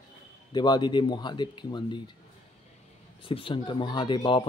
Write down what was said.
देवाधिदेव महादेव की मंदिर, शिव शंकर महादेव बाबा।